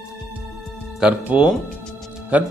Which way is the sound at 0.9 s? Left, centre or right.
Centre.